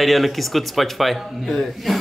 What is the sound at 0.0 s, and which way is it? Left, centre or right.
Speech, centre.